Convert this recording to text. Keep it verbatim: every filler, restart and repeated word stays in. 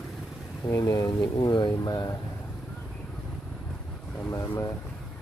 Nên là những người mà mà mà.